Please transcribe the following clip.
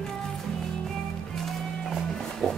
お。